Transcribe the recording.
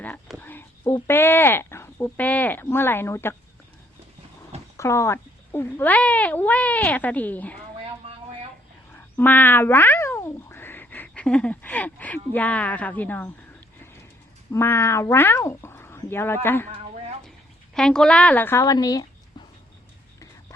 แล้ว ปูเป้ ปูเป้ เมื่อไหร่หนูจะ คลอดอุเว่เว่สักที มาแวว ยาค่ะพี่น้อง มาแล้วเดี๋ยวเราจะ แพงโกล่าเหรอคะวันนี้